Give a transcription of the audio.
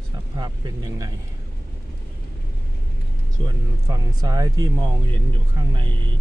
สภาพเป็นยังไง ส่วนฝั่งซ้ายที่มองเห็นอยู่ข้างใน